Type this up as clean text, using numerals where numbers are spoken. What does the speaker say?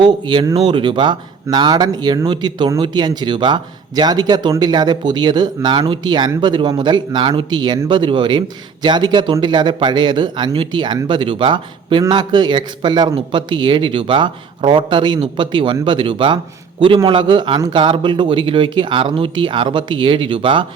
800 രൂപ, നാടൻ 895 രൂപ. ജാതിക്ക തൊണ്ടില്ലാതെ പുതിയത് 450 രൂപ മുതൽ 480 രൂപ വരെയും ജാതിക്ക തൊണ്ടില്ലാതെ പഴയത് 550 രൂപ. പിണ്ണാക്ക് എക്സ്പെല്ലർ 37 രൂപ, റോട്ടറി 39 രൂപ. കുരുമുളക് അൺഗാർബിൾഡ് 1 കിലോയ്ക്ക് 667 രൂപ.